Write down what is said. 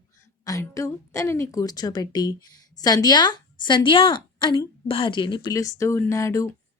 అంటూ తనని కూర్చోబెట్టి సంధ్యా సంధ్యా అని భార్యని పిలుస్తూ ఉన్నాడు.